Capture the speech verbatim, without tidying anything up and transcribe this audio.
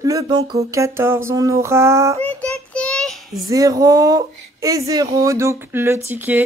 Le banco quatorze, on aura zéro et zéro. Donc le ticket.